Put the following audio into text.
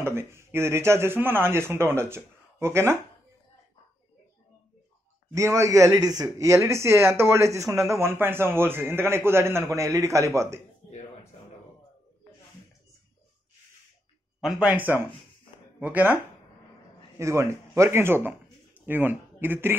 ఉంటుంది. ఇది రీఛార్జ్ చేసుకుని మనం ఆన్ చేసుకుంటూ ఉండొచ్చు. ఓకేనా? దీనివల్ల ఈ ఎల్ఈడీస్ ఎంత వోల్టేజ్ తీసుకుంటుందో 1.7 వోల్ట్స్. ఇంతకన్నా ఎక్కువ దాటింది అనుకోండి ఎల్ఈడి కాలిపోద్ది. 1.7. ఓకేనా? ఇదిగోండి వర్కింగ్ చూద్దాం. ఇదిగోండి ఇది తిరిగి.